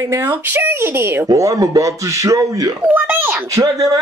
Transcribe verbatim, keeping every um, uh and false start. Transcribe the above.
Now? Sure you do. Well, I'm about to show you. Wha-bam! Check it